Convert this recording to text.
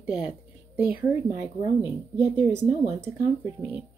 Death. They heard my groaning, yet there is no one to comfort me.